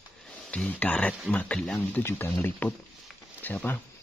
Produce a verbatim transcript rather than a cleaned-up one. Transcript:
Di Karet Magelang itu juga ngeliput siapa?